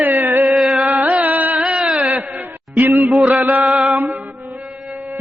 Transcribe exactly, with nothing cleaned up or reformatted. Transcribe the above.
இன்புறலாம்.